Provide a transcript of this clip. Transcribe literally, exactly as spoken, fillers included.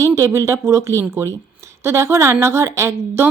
টেবিলটা পুরো ক্লিন করি। তো দেখো রান্নাঘর একদম।